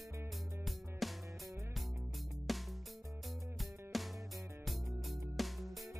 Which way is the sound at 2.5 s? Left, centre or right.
Centre.